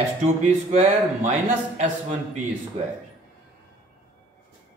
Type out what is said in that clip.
S2P square minus S1P square.